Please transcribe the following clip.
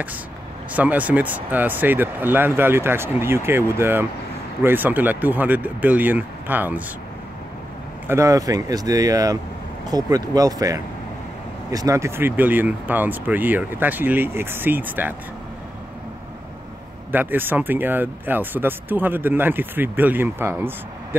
Some estimates say that a land value tax in the UK would raise something like 200 billion pounds. Another thing is the corporate welfare is 93 billion pounds per year. It actually exceeds that. That is something else. So that's 293 billion pounds.